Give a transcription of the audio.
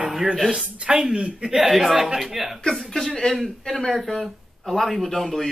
And you're this tiny. Yeah, exactly. Yeah. Because in America, a lot of people don't believe.